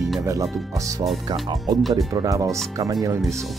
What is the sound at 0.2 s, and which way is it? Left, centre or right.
Speech, right.